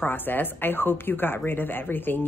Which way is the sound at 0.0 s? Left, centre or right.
Left.